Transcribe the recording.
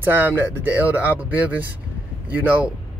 Time that the elder Abba Bivens, you know,